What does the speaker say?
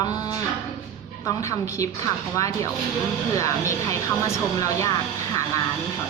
ต้องทำคลิปค่ะ เพราะว่าเดี๋ยวเผื่อมีใครเข้ามาชมแล้วอยากหาร้านแถว